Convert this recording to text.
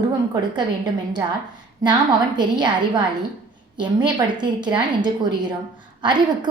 உருவம் கொடுக்க வேண்டுமென்றால் நாம் அவன் பெரிய அறிவாளி, MA படித்திருக்கிறான் என்று கூறுகிறோம். அறிவுக்கு.